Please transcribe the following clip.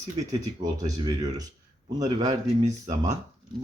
Ve tetik voltajı veriyoruz. Bunları verdiğimiz zaman